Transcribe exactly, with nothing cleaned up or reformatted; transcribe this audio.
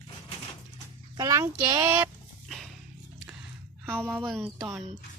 กำลังเก็บ เฮามาเบิ่งตอน